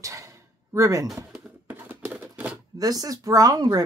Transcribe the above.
Ribbon. This is brown ribbon.